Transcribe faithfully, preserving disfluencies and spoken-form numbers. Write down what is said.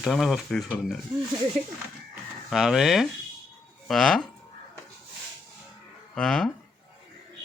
ഇതാണ് സർപ്രൈസ് പറഞ്ഞത്. വാവേ, വാ വാ.